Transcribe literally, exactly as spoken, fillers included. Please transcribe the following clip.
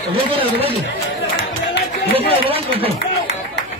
Loko.